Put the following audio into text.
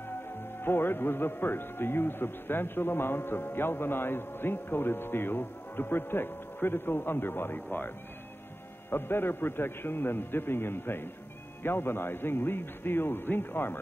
Ford was the first to use substantial amounts of galvanized zinc-coated steel to protect critical underbody parts. A better protection than dipping in paint, galvanizing leaves steel zinc armor.